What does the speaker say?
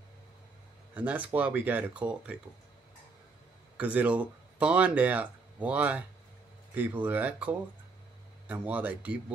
And that's why we go to court, people. Because it'll find out why people are at court and why they did.